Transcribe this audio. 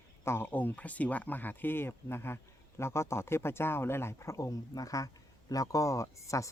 ต่อองค์พระศิวะมหาเทพนะคะ แล้วก็ต่อเทพเจ้าหลาย ๆ พระองค์นะคะ แล้วก็ศาส